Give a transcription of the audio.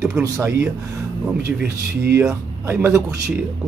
Tempo que eu não saía, não me divertia. Aí, mas eu curti.